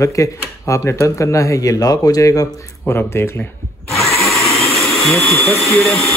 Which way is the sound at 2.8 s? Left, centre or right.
Left.